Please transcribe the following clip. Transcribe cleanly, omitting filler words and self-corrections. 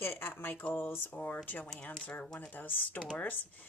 It at Michael's or Joann's or one of those stores.